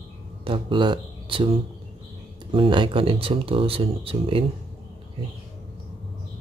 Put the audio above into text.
Tap zoom main icon in zoom to zoom in. Okay.